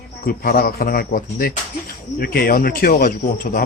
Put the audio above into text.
그 발화가 가능할 것 같은데, 이렇게 연을 키워가지고 저도.